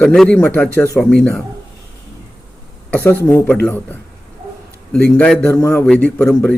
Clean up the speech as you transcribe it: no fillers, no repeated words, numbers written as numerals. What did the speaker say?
कन्हेरी मठाच्या स्वामींना असाच मोह पडला होता. लिंगायत धर्म हा वैदिक परंपरेशी.